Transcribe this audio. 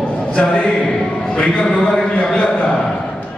Yalé, primer lugar en La Plata.